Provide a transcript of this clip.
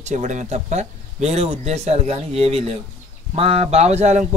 ఇవ్వడమే తప్ప వేరే ఉద్దేశాలు కానీ ఏవీ లేవు. మా భావజాలం.